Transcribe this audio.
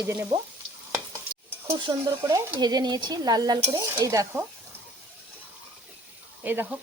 ভেজে নেব। খুব সুন্দর করে ভেজে নিয়েছি লাল লাল করে। এই দেখো, এই দেখো।